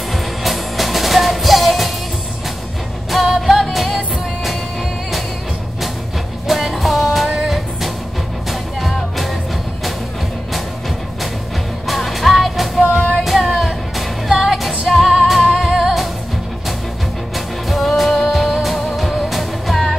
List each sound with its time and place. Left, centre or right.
0.1 s music: centre
3.1 s music: centre
6.4 s music: centre
11.8 s music: centre
13.1 s child singing: centre
13.6 s music: centre
15.4 s music: centre
17.6 s music: centre